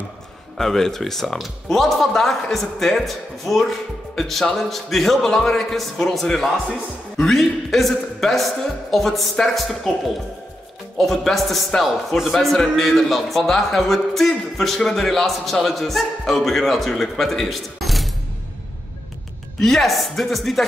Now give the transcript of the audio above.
En wij twee samen. Want vandaag is het tijd voor een challenge die heel belangrijk is voor onze relaties. Wie is het beste of het sterkste koppel? Of het beste stel voor de mensen in Nederland? Vandaag hebben we 10 verschillende relatiechallenges. En we beginnen natuurlijk met de eerste. Yes! Dit is niet echt